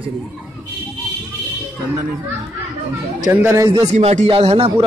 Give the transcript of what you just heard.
चंदन है इस देश की माटी याद है ना पूरा?